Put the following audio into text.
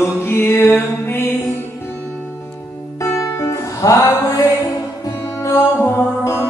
Give me a highway no one.